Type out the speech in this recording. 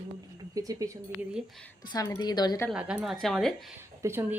ঢুকেছে পেছন দিকে দিয়ে, তো সামনের দিকে দরজাটা লাগানো আছে আমাদের পেছন দিকে।